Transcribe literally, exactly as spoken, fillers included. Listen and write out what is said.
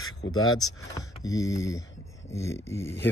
Dificuldades e, e, e.